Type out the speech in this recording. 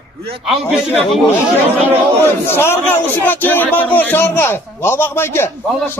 Ал кишиге кылмыш иши. Шаарга ушуга чейин барго, шаарга. Балбак байке.